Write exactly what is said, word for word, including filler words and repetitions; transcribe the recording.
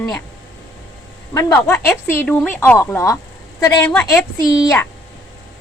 เนี่ย มันบอกว่า FC ดูไม่ออกเหรอ แสดงว่า FC อ่ะ